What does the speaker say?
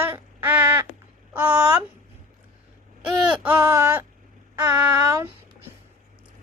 อาออม อีอ อาว